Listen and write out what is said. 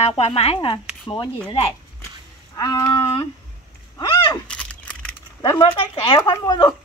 Qua máy rồi, mua cái gì nữa đây? Để mua cái kẹo phải mua luôn.